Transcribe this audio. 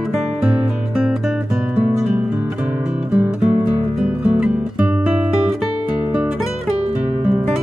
(no speech)